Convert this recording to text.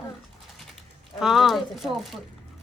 ആ. സോപ്പ്.